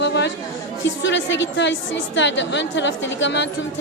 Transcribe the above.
Var. Fissura sagittalis sinister'de ön tarafta ligamentum.